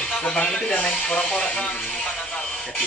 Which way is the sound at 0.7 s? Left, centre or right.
Left.